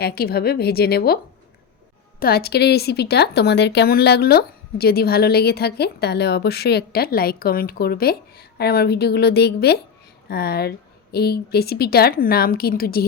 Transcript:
একইভাবে ভেজে নেব। তো আজকের এই রেসিপিটা তোমাদের কেমন লাগলো? যদি ভালো লেগে থাকে তাহলে অবশ্যই একটা লাইক কমেন্ট করবে আর আমার ভিডিওগুলো দেখবে। আর এই রেসিপিটার নাম কিন্তু